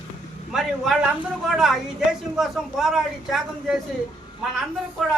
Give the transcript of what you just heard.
మరి వాళ్ళందరూ కూడా ఈ దేశం కోసం పోరాడి త్యాగం చేసి మనందరూ కూడా.